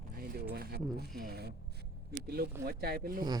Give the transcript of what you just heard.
ให้ดูนะครับโอ้โห มีเป็นรูปหัวใจเป็นรูป